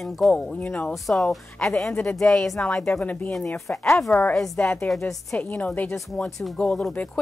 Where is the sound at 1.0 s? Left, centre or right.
Centre.